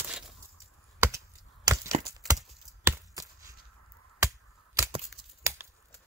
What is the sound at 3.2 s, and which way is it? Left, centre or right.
Chop, centre.